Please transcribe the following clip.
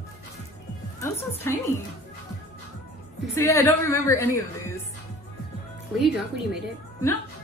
Oh, this one's tiny. See, I don't remember any of these. Were you drunk when you made it? No.